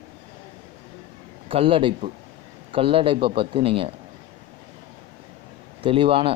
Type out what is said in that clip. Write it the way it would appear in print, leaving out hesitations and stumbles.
கல்லடைப்பை பற்றி நீங்கள் தெளிவான